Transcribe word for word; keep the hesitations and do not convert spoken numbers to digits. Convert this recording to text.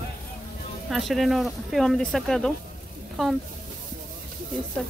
عشرين اورو. فيهم des sacs à dos trente des sacs.